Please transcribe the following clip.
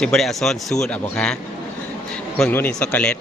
สิบ่ได้เอาซ้อนสูตรเอาบ่คะ เบิ่งนู่นนี่ช็อกโกแลต